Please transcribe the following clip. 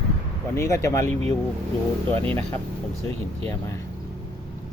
วันนี้ก็จะมารีวิวดูตัวนี้นะครับ ผมซื้อหินเจียมา